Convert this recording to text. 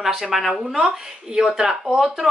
Una semana uno y otra otro.